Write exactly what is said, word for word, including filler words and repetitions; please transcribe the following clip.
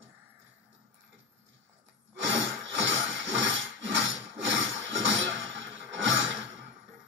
(no speech)